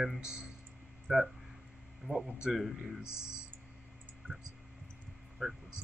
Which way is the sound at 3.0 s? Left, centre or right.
Left.